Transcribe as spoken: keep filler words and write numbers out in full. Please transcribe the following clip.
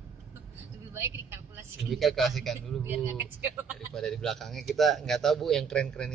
Lebih baik dikalkulasikan. Lebih kalkulasikan dulu, Bu. Biar nggak kecewa. Daripada di belakangnya kita nggak tahu, Bu, yang keren-keren.